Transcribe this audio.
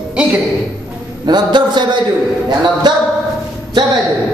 Y، لأن الضرب تبادلي، لأن الضرب تبادلي.